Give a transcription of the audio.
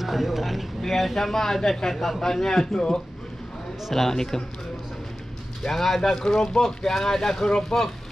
Biasa mah ada catatannya tuh. Assalamualaikum. Yang ada kerupuk, yang ada kerupuk.